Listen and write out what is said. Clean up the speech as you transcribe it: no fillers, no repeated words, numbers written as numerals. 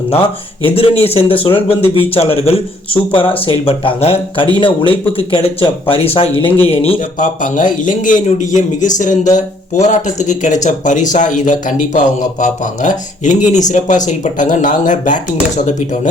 தான் எதிரணியை சேர்ந்த சுழற்பந்து வீச்சாளர்கள் சூப்பராக செயல்பட்டாங்க. கடின உழைப்புக்கு கிடைச்ச பரிசா இலங்கை அணி பார்ப்பாங்க. இலங்கை அணியுடைய மிக சிறந்த போராட்டத்துக்கு கிடைச்ச பரிசா இதை கண்டிப்பாக அவங்க பார்ப்பாங்க. இலங்கை அணி சிறப்பாக செயல்பட்டாங்க, நாங்கள் பேட்டிங்கில் சொதப்பிட்டோன்னு.